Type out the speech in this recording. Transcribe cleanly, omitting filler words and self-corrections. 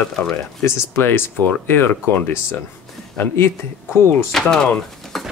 That area. This is place for air condition, and it cools down.